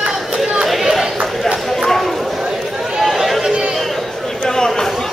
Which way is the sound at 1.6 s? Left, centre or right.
Centre.